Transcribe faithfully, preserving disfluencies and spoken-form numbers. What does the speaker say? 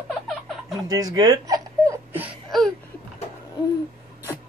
Tastes good?